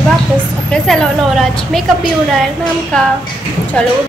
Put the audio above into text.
वापस अपने सैलून और आज मेकअप भी हो रहा है मैम का। चलो।